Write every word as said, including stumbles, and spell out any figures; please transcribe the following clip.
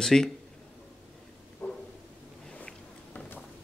See?